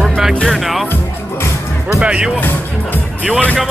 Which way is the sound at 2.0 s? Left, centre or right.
Centre.